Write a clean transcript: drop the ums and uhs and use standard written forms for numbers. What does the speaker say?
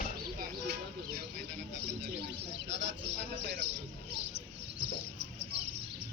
मैदानात दाखल झालेला आहे. दादा, आजचं पायरा.